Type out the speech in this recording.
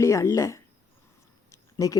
அல்ல. இன்னைக்கு.